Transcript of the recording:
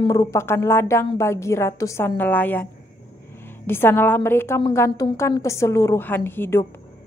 Merupakan ladang bagi ratusan nelayan. Di sanalah mereka menggantungkan keseluruhan hidup.